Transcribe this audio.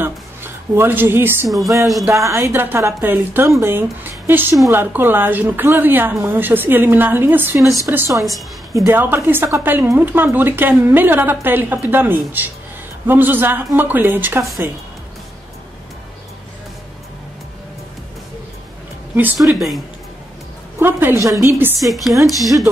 O óleo de rícino vai ajudar a hidratar a pele também, estimular o colágeno, clarear manchas e eliminar linhas finas de expressões. Ideal para quem está com a pele muito madura e quer melhorar a pele rapidamente. Vamos usar uma colher de café. Misture bem. Com a pele já limpa e seca antes de